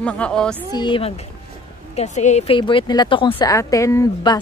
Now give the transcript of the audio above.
Mga Aussie, kasi favorite nila to kung sa atin.